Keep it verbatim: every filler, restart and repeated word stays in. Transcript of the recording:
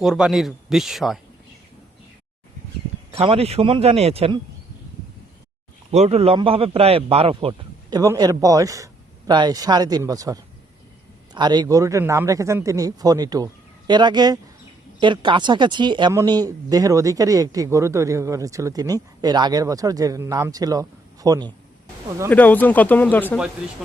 কোরবানির বিস্ময়। খামারি সুমন জানিয়েছেন, গরুটির লম্বা হবে প্রায় বারো ফুট এবং এর বয়স প্রায় সাড়ে তিন বছর। আর এই গরুটির নাম রেখেছেন তিনি ফণি টু। এর আগে এর কাছাকাছি এমনই দেহের অধিকারী একটি গরু তৈরি করেছিল তিনি এর আগের বছর, যের নাম ছিল ফণি। এটা ওজন কত মন ধরছেন?